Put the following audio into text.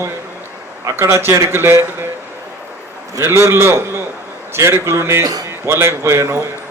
అక్కడ చేరికలే, నెల్లూరులో చేరికలుని పోలేకపోయాను.